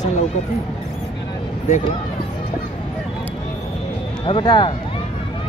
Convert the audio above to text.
लौकत है, देख लो। हाँ बेटा।